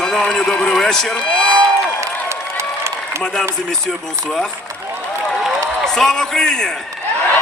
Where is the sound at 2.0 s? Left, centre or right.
Right.